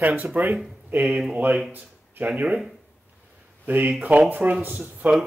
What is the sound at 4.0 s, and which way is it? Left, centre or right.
Speech, right.